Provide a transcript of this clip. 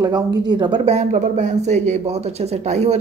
लगाऊंगी जी rubber band. Rubber band से ये बहुत अच्छे से टाई हो।